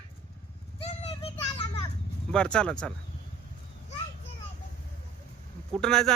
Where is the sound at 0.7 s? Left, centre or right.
Left.